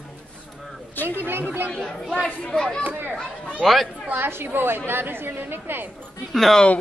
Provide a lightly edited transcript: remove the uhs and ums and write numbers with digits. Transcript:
Blinky, blinky, blinky. Flashy boy, come here. What? Flashy boy, that is your new nickname. No.